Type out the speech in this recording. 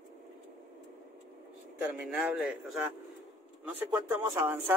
Es interminable, o sea, no sé cuánto hemos avanzado.